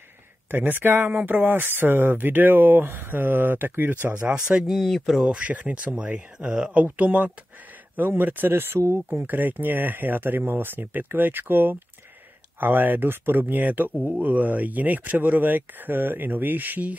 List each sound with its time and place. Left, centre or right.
0.5 s speech: right
4.5 s speech: centre
4.7 s speech: centre
5.4 s speech: right